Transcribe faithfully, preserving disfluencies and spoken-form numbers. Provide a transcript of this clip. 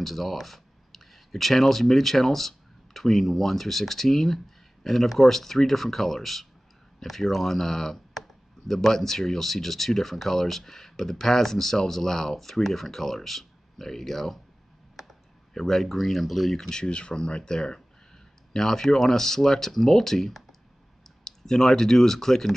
It off. Your channels, your MIDI channels between one through sixteen, and then of course three different colors. If you're on uh, the buttons here, you'll see just two different colors, but the pads themselves allow three different colors. There you go. Your red, green, and blue you can choose from right there. Now if you're on a select multi, then all you have to do is click and